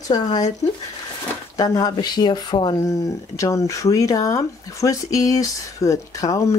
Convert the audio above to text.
Zu erhalten. Dann habe ich hier von John Frieda Frizz Ease für Traum.